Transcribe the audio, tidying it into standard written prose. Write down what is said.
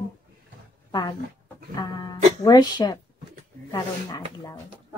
Pag worship karon nga adlaw.